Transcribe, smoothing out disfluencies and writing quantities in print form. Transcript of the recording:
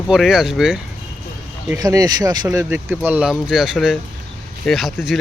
পরে আসবে। এখানে এসে আসলে দেখতে পারলাম যে আসলে এই হাতিরঝিল।